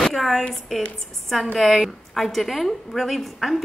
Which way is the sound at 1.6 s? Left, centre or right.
Centre.